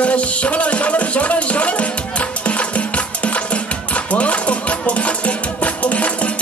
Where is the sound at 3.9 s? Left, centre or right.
Left.